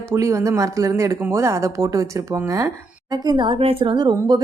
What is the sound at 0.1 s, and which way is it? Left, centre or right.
Speech, right.